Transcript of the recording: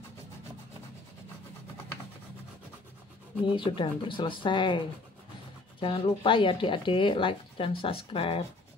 Ini sudah hampir selesai. Jangan lupa ya adik-adik like dan subscribe.